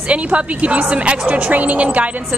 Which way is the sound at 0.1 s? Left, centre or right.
Right.